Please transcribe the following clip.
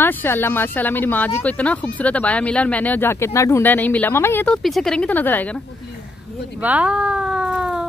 माशाल्लाह माशाल्लाह, मेरी माँ जी को इतना खूबसूरत अबाया मिला और मैंने जाके इतना ढूंढा नहीं मिला। मामा ये तो पीछे करेंगे तो नजर आएगा ना। वाह।